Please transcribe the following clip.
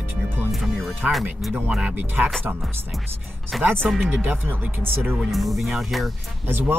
And you're pulling from your retirement and you don't want to be taxed on those things. So that's something to definitely consider when you're moving out here, as well.